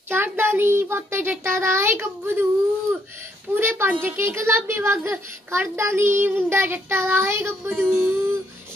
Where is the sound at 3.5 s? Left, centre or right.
Right.